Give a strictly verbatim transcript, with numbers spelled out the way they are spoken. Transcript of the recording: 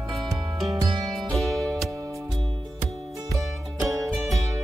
(no speech)